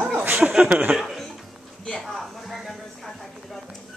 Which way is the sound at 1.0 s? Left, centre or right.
Centre.